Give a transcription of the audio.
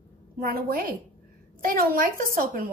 Run away. They don't like the soap and